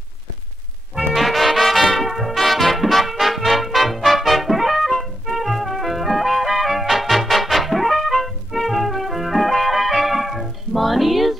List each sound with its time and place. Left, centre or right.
1.1 s music: centre
4.2 s trumpet: centre
5.2 s music: centre